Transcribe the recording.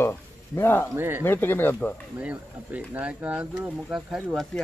මෙයා මේත් එකම ගත්තා. මේ අපේ නායක හාමුදුරුවෝ මොකක් හරි වසියක්.